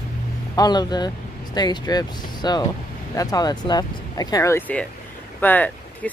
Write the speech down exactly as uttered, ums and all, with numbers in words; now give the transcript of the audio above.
All of the steri strips, so that's all that's left. I can't really see it, but peace.